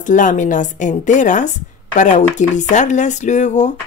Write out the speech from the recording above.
Láminas enteras para utilizarlas luego.